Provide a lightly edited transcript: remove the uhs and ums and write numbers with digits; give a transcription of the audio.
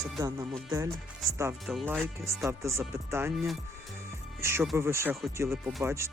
Дана модель, ставте лайки, ставте запитання, що би ви ще хотіли побачити.